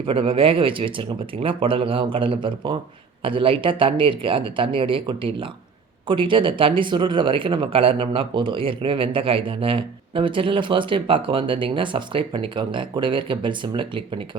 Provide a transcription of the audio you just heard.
இப்போ நம்ம வேக வச்சு வச்சுருக்கோம் பார்த்திங்களா, புடலங்காவும் கடலை பருப்பும். அது லைட்டாக தண்ணி இருக்குது, அந்த தண்ணியோடையே கொட்டிடலாம். கொட்டிட்டு அந்த தண்ணி சுருள்ற வரைக்கும் நம்ம கலர்னோம்னா போதும். ஏற்கனவே வெந்த காய் தானே. நம்ம சேனலில் ஃபர்ஸ்ட் டைம் பார்க்க வந்திருந்தீங்கன்னா சப்ஸ்கிரைப் பண்ணிக்கோங்க. கூடவே இருக்க பெல் சிம்மில் கிளிக் பண்ணிக்கோங்க.